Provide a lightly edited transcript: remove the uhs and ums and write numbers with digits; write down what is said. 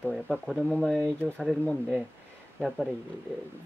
と、やっぱり子供も影響されるもんで、やっぱり。